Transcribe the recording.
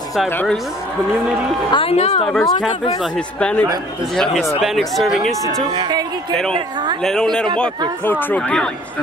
Diverse community, I know, most diverse campus, a Hispanic serving institute. They don't let them walk with cultural gear.